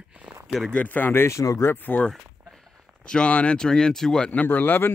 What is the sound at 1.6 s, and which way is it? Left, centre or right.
Speech, left.